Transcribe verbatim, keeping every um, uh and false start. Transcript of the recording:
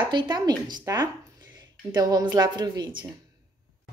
Gratuitamente, tá? Então vamos lá pro vídeo.